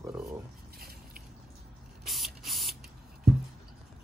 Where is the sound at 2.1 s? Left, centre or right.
Centre.